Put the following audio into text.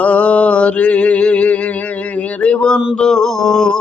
রে বন্ধু।